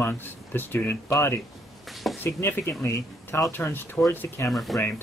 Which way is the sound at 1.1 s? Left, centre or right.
Left.